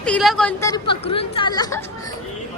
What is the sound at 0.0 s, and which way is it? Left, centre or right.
A woman's voice, centre.